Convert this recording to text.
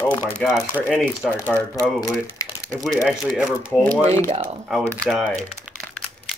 Oh my gosh, for any star card, probably. If we actually ever pull one, There you go. I would die.